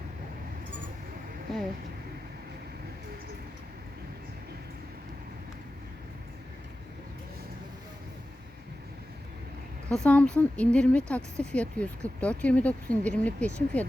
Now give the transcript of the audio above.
Evet. Kazağımızın indirimli taksiti fiyatı 144.29, indirimli peşin fiyatı.